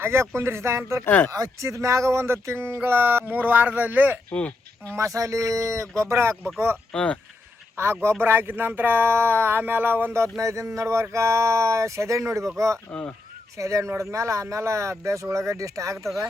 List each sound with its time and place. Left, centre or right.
0.0 s speech: right
1.0 s speech: left
1.3 s speech: right
4.3 s speech: left
4.9 s speech: right
6.0 s speech: right
6.9 s speech: centre
8.2 s speech: right
10.3 s speech: right